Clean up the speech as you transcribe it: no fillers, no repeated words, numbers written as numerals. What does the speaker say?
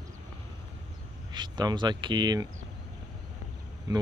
Estamos aqui no